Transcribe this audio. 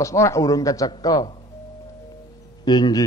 Kresna rak urung kecekel. Inggih.